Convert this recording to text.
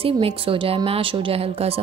Mix हो जाए, mash हो जाए हल्का सा।